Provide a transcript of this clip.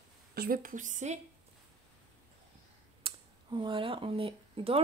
Je vais pousser. Voilà, on est dans